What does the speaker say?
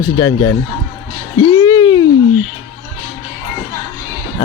Si Janjan. Yee!